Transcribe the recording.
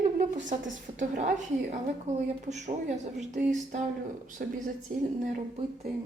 Люблю писати з фотографії, але коли я пишу, я завжди ставлю собі за ціль не робити.